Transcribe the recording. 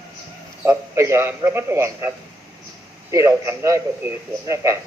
ครับพยายามระมัดระวังครับ ที่เราทำได้ก็คือสวมหน้ากาก